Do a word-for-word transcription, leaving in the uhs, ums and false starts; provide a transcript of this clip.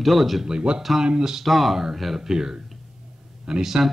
Diligently what time the star had appeared. And he sent